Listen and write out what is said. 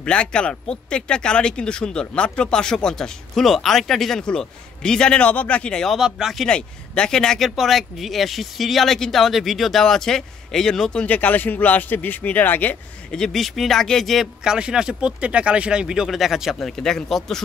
Black colour, প্রত্যেকটা কালারই কিন্তু সুন্দর, মাত্র 550। খুলো আরেকটা ডিজাইন খুলো, ডিজাইনের অভাব রাখি নাই, অভাব রাখি নাই। দেখেন একের পর এক সিরিয়ালে কিন্তু আমাদের ভিডিও দেওয়া আছে। এই যে নতুন যে কালেকশনগুলো আসছে 20 মিনিটের আগে, এই যে 20 মিনিট আগে যে কালেকশন আসছে প্রত্যেকটা কালেকশন আমি ভিডিও করে দেখাচ্ছি আপনাদেরকে। দেখেন কত।